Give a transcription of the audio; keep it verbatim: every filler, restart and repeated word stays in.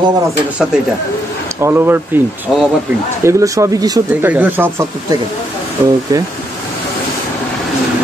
Over আছে এটার সাথে, এটা all over print, all over print. এগুলো সবই কি সত্তর টাকা? এগুলো সব সত্তর টাকা। ওকে।